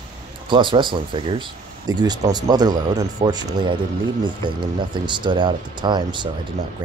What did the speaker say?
Plus wrestling figures. The Goosebumps Motherload. Unfortunately, I didn't need anything and nothing stood out at the time, so I did not grab.